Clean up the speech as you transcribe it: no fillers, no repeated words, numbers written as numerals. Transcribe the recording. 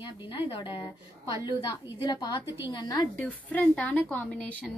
அப்படின்னா இதோட பல்லு தான். இதில் பார்த்துட்டிங்கன்னா டிஃப்ரெண்ட்டான காம்பினேஷன்.